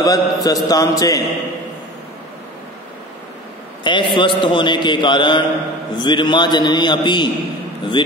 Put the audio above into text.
स्वस्थाम च, अस्वस्थ होने के कारण विरमा जननी अपि।